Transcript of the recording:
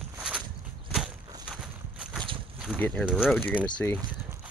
As we get near the road, you're going to see.